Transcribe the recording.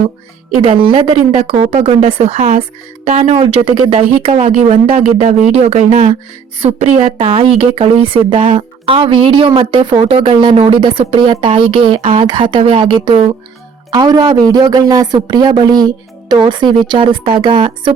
ಇದೆಲ್ಲದರಿಂದ ಕೋಪಗೊಂಡ ಸುಹಾಸ್ ತಾನು ಅವಳ ಜೊತೆಗೆ ದೈಹಿಕವಾಗಿ ಒಂದಾಗಿದ್ದ ವಿಡಿಯೋಗಳನ್ನ ಸುಪ್ರಿಯಾ ತಾಯಿಗೆ ಕಳುಹಿಸಿದ್ದ. ಆ ವಿಡಿಯೋ ಮತ್ತೆ ಫೋಟೋಗಳನ್ನ ನೋಡಿದ ಸುಪ್ರಿಯಾ ತಾಯಿಗೆ ಆಘಾತವೇ ಆಗಿತ್ತು. ಅವರು ಆ ವಿಡಿಯೋಗಳನ್ನ ಸುಪ್ರಿಯಾ ಬಳಿ ತೋರಿಸಿ ವಿಚಾರಿಸಿದಾಗ.